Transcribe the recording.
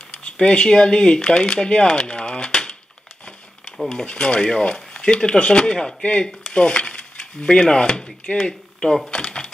Specialità italiana. Tuommoista noin, joo. Sitten tuossa on lihakeitto, pinaattikeitto.